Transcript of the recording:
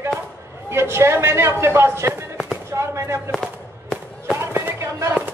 ये 6 महीने अपने पास, 6 महीने भी नहीं, 4 महीने अपने पास, 4 महीने के अंदर।